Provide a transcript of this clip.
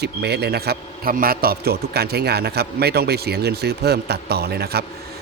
10 เมตรเลยนะครับทำมาตอบโจทย์ทุกการใช้งานนะครับ ไม่ต้องไปเสียเงินซื้อเพิ่มตัดต่อเลยนะครับ